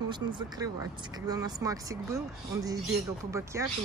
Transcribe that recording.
Нужно закрывать. Когда у нас Максик был, он здесь бегал по backyard у.